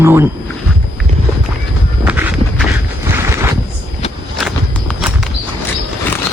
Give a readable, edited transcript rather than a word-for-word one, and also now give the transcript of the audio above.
นู่น